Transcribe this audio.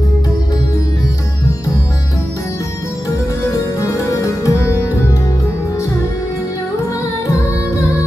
(no speech)